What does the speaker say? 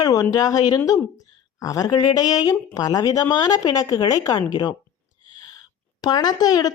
ஒன்றாக இருந்தும் அவர்களிடையேயும் பலவிதமான பிணக்குகளை காண்கிறோம். பணத்தை.